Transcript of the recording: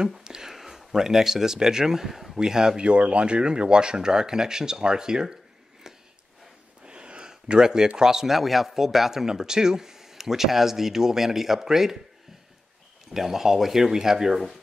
Right next to this bedroom, we have your laundry room. Your washer and dryer connections are here. Directly across from that, we have full bathroom number 2, which has the dual vanity upgrade. Down the hallway here, we have your